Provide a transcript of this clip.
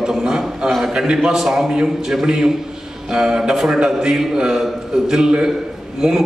பார்த்தோம்னா கண்டிப்பாக சாமியும் ஜெமினியும் டெஃபினட்டாக தில்லு மூணு.